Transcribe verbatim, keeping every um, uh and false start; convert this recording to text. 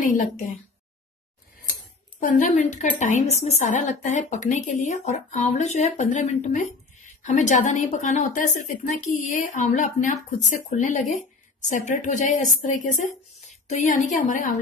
नहीं लगते हैं। पंद्रह मिनट का टाइम इसमें सारा लगता है पकने के लिए। और आंवला जो है पंद्रह मिनट में हमें ज़्यादा नहीं पकाना होता है, सिर्फ इतना कि ये आंवला अपने आप खुद से खुलने लगे, सेपरेट हो जाए इस तरीके से। तो ये यानी कि हमारे आंवले।